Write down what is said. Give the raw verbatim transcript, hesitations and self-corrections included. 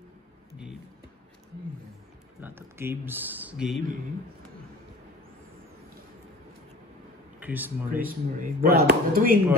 Gabe. Lot of Gabes. Gabe. Chris Murray. Chris Murray. Brother, the twin.